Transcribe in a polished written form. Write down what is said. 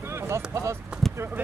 Pass aus, pass aus.